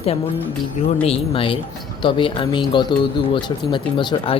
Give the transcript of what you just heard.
তেমন বিগ্রহ নেই মায়ের, তবে আমি গত 2 বছর কিংবা 3 বছর আগে।